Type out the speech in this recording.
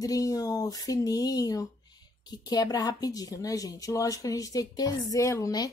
Vidrinho fininho, que quebra rapidinho, né, gente? Lógico que a gente tem que ter zelo, né?